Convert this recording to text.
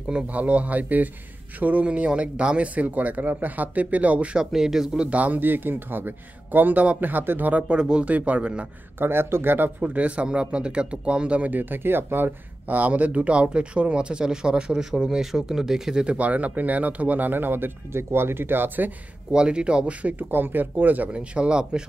কোনো ভালো হাইপের শোরুমে নিয়ে অনেক দামে সেল করে, কারণ আপনি হাতে পেলে অবশ্যই আপনি এই ড্রেসগুলো দাম দিয়ে কিনতে হবে। কম দাম আপনি হাতে ধরার পরে বলতেই পারবেন না, কারণ এত গেটআপফুল ড্রেস আমরা আপনাদেরকে এত কম দামে দিয়ে থাকি। আপনার আমাদের দুটো আউটলেট শোরুম আছে, চাইলে সরাসরি শোরুমে এসেও কিন্তু দেখে যেতে পারেন। আপনি নেন অথবা না নেন, আমাদের যে কোয়ালিটিটা আছে কোয়ালিটিটা অবশ্যই একটু কম্পেয়ার করে যাবেন, ইনশাল্লাহ আপনি।